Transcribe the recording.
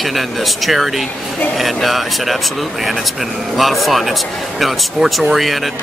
And this charity, and I said absolutely, and it's been a lot of fun. It's, you know, it's sports oriented.